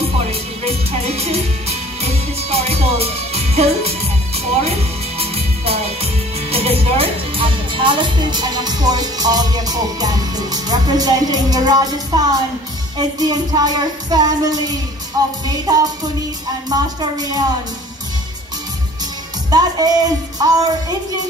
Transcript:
For its rich heritage, its historical hills and forests, the desert and the palaces, and of course all their folk dances. Representing Rajasthan is the entire family of Medha, Puneet and Master Rian. That is our Indian